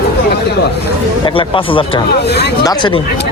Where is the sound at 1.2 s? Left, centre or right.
Centre.